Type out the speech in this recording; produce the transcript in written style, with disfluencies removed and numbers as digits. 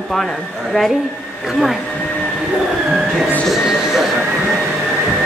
On him. Ready? Come on.